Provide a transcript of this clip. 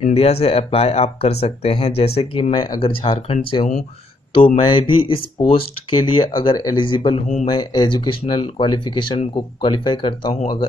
India से apply आप कर सकते हैं। जैसे कि मैं अगर झारखंड से हूँ तो मैं भी इस पोस्ट के लिए अगर एलिजिबल हूँ, मैं एजुकेशनल क्वालिफिकेशन को क्वालिफाई करता हूँ, अगर।